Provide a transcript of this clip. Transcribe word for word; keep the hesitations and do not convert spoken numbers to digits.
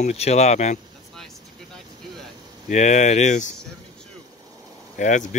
To chill out, man. That's nice. It's a good night to do that. Yeah, it is. seventy-two. Yeah, it's beautiful.